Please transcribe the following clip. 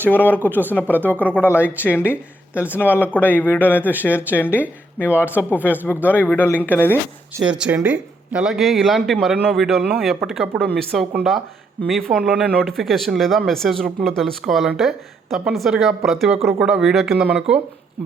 చివరి వరకు చూసిన ప్రతి ఒక్కరు కూడా లైక్ చేయండి. తెలిసిన వాళ్ళకు కూడా ఈ వీడియోని అయితే షేర్ చేయండి. మీ వాట్సాప్, ఫేస్బుక్ ద్వారా ఈ వీడియో లింక్ అనేది షేర్ చేయండి. అలాగే ఇలాంటి మరెన్నో వీడియోలను ఎప్పటికప్పుడు మిస్ అవ్వకుండా మీ ఫోన్లోనే నోటిఫికేషన్ లేదా మెసేజ్ రూపంలో తెలుసుకోవాలంటే తప్పనిసరిగా ప్రతి ఒక్కరు కూడా వీడియో కింద మనకు